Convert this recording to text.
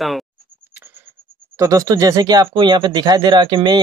हूँ। तो दोस्तों जैसे कि आपको यहाँ पे दिखाई दे रहा है कि मैं।